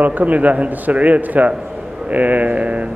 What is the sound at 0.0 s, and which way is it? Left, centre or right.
A man's voice, right.